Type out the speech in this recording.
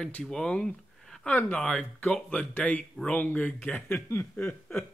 21, and I've got the date wrong again.